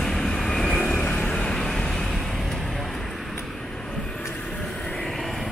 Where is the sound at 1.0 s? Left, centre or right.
Left.